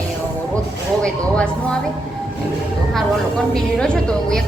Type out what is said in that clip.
રોવે તો અવાજ ન આવે. તો સારું, હાલો, કન્ટિન્યુ રહેજો. તો હું એક.